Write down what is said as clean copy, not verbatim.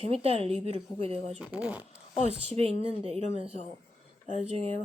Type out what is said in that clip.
재밌다는 리뷰를 보게 돼가지고 집에 있는데 이러면서 나중에.